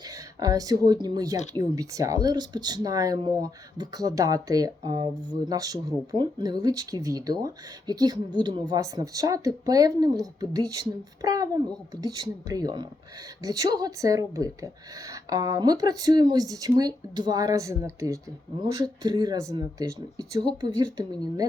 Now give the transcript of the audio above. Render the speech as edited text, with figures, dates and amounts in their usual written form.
Сьогодні ми, як і обіцяли, розпочинаємо викладати в нашу групу невеличкі відео, в яких ми будемо вас навчати певним логопедичним вправам, логопедичним прийомам. Для чого це робити? Ми працюємо з дітьми два рази на тиждень, може, три рази на тиждень. І цього, повірте мені,